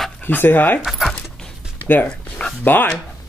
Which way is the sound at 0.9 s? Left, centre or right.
Centre.